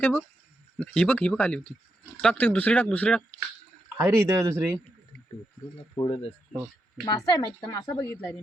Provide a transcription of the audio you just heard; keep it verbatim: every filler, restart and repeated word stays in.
काय बघ, ही बघ, ही बघ आली होती. टाक ते दुसरी टाक, दुसरी टाक. हाय रे इथं दुसरी. फोडत असते. मासा आहे माहिती, मासा बघितला रे.